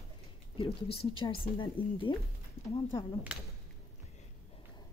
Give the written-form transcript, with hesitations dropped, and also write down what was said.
Bir otobüsün içerisinden indim. Aman tanrım.